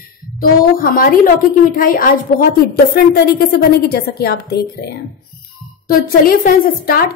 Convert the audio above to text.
तो हमारी लौकी की मिठाई आज बहुत ही डिफरेंट तरीके से बनेगी, जैसा कि आप देख रहे हैं। तो चलिए फ्रेंड्स स्टार्ट।